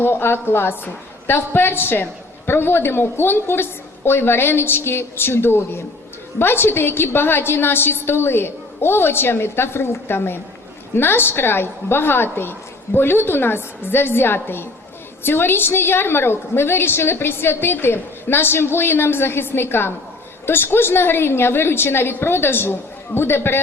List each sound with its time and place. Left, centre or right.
0.0 s a woman's voice: left